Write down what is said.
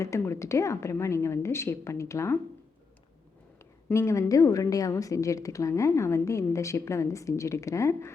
அழுத்தம் கொடுத்துட்டு அப்புறமா நீங்கள் வந்து ஷேப் பண்ணிக்கலாம். நீங்கள் வந்து உருண்டையாகவும் செஞ்சு எடுத்துக்கலாங்க. நான் வந்து இந்த ஷேப்பில் வந்து செஞ்சு எடுக்கிறேன்.